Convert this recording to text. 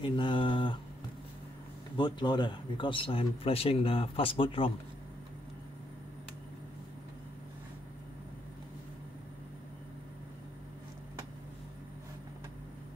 In a bootloader because I'm flashing the fastboot ROM.